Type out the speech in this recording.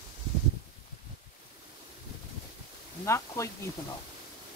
Not quite deep enough.